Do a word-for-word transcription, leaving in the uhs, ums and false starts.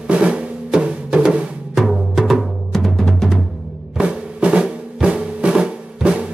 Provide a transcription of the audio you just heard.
(no speech)